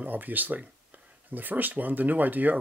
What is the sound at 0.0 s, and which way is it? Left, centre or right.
Speech, right.